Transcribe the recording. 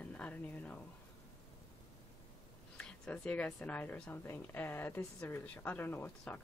And I don't even know. So I'll see you guys tonight or something. This is a really short, I don't know what to talk.